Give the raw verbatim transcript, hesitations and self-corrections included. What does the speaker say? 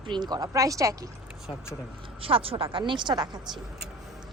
Print করা। প্রাইসটা একই। সাতশো টাকা। সাতশো টাকা। নেক্সটটা দেখাচ্ছি।